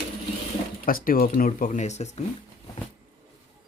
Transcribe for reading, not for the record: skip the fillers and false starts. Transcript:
First open ఊడిపోకుండా వేసేసుకుని.